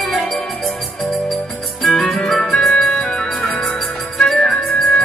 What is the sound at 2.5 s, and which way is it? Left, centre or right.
Music, left.